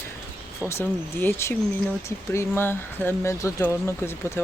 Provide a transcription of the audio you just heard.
Forse un 10 minuti prima del mezzogiorno, così potevo.